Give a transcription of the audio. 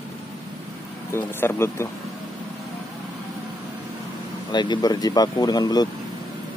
Tuh besar belut tuh. Lagi berjibaku dengan belut.